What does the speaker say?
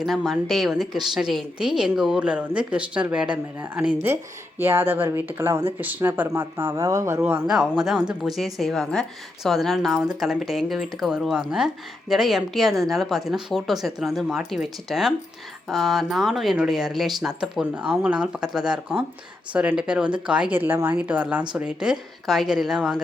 Monday வந்து கிருஷ்ண ஜெயந்தி. எங்கள் ஊரில் வந்து கிருஷ்ணர் வேடம் அணிந்து யாதவர் வீட்டுக்கெல்லாம் வந்து கிருஷ்ண பரமாத்மாவாக வருவாங்க. அவங்க தான் வந்து பூஜையே செய்வாங்க. ஸோ அதனால் நான் வந்து கிளம்பிட்டேன். எங்கள் வீட்டுக்கு வருவாங்க. இந்த இடம் எம்டியாக இருந்ததுனால பார்த்தீங்கன்னா ஃபோட்டோஸ் எடுத்துன்னு வந்து மாட்டி வச்சுட்டேன். நானும் என்னுடைய ரிலேஷன் அத்தை பொண்ணு அவங்க நாங்களும் பக்கத்தில் தான் இருக்கோம். ஸோ ரெண்டு பேரும் வந்து காய்கறிலாம் வாங்கிட்டு வரலான்னு சொல்லிட்டு காய்கறிலாம் வாங்க.